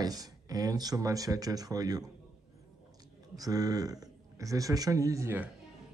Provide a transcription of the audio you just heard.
And so much features for you. The version is here.